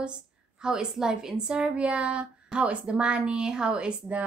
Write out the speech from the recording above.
How is life in Serbia? How is the money? How is the